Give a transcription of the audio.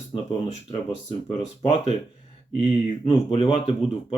Напевно, що треба з цим переспати. І, ну, вболівати буду.